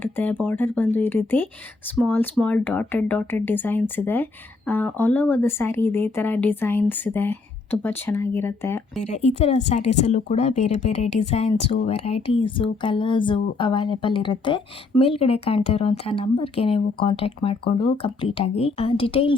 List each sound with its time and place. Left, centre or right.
0.0 s speech: centre
9.0 s speech: left